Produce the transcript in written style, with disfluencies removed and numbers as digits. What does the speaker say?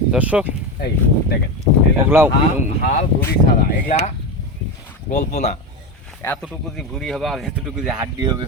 দর্শক এই দেখেন, ওগুলা হাল ভুঁড়ি ছাড়া এগুলা গল্প না। এতটুকু যে ভুঁড়ি হবে আর এতটুকু যে হাড্ডি হবে।